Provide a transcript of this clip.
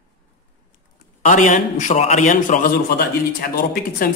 اريان، مشروع اريان، مشروع غزو الفضاء ديال الاتحاد الأوروبي كتساهم.